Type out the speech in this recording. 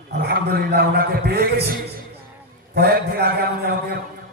আলহামদুলিল্লাহ ওনাকে পেয়ে গেছি। কয়েকদিন আগে উনি আমাকে